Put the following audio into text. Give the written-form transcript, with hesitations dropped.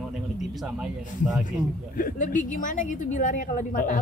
Nengok di TV sama aja kan, bahagia juga. Lebih gimana gitu Billarnya kalau di mata?